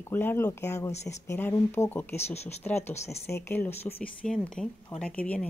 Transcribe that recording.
Lo que hago es esperar un poco que su sustrato se seque lo suficiente, ahora que viene.